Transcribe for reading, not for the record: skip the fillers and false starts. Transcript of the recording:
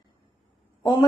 Omar.